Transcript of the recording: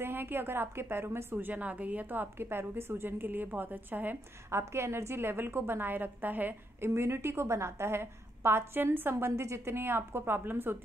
हैं कि अगर आपके पैरों में सूजन आ गई है तो आपके पैरों की सूजन के लिए बहुत अच्छा है, आपके एनर्जी लेवल को बनाए रखता है, इम्यूनिटी को बनाता है, पाचन संबंधी जितनी आपको प्रॉब्लम्स होती।